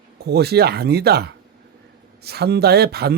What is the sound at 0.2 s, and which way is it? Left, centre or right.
A man's voice, right.